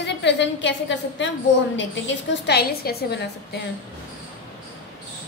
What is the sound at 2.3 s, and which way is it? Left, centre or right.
A woman's voice, left.